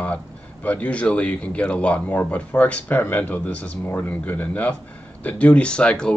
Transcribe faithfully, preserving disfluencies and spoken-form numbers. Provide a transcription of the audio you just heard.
But usually you can get a lot more, but for experimental this is more than good enough. The duty cycle